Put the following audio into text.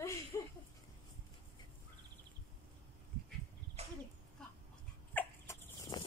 Go.